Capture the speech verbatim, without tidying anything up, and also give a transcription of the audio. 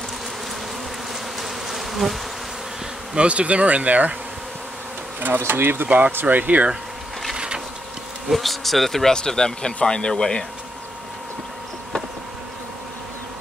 Most of them are in there, and I'll just leave the box right here, whoops, so that the rest of them can find their way in.